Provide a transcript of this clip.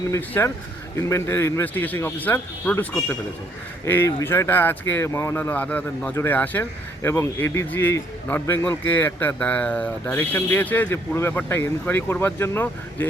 Mixture investigation officer produce করতে পেরেছে। এই বিষয়টা আজকে মহামান্য আদালতের নজরে আসেন এবং এডিজি নর্থ বেঙ্গলকে একটা ডাইরেকশন দিয়েছে যে পুরো ব্যাপারটা এনকোয়ারি করবার জন্য, যে।